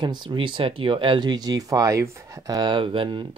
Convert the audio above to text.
Can reset your LG G5 when